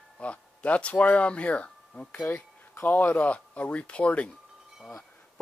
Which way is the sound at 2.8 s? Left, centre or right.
Left.